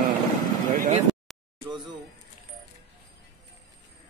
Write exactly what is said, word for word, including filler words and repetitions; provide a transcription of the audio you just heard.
ఈరోజు.